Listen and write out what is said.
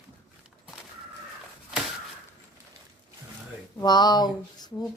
Wow.